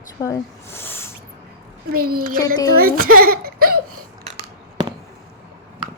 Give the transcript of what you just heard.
6। বেরিয়ে গেল তোমার।